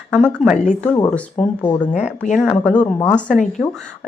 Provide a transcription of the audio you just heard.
நமக்கு மல்லித்தூள் ஒரு ஸ்பூன் போடுங்க. ஏன்னா நமக்கு வந்து ஒரு வாசனைக்கும்.